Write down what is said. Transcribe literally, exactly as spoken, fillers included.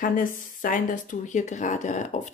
Kann es sein, dass du hier gerade auf